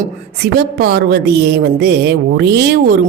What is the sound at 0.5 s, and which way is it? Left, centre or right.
A woman's voice, right.